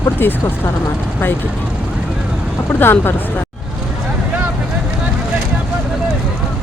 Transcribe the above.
అప్పుడు తీసుకొస్తారన్నమాట పైకి. అప్పుడు దాన్ని పరుస్తారు.